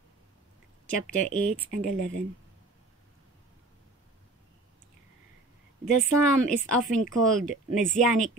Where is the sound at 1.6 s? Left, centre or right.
Left.